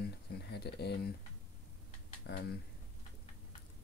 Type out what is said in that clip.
Can head it in.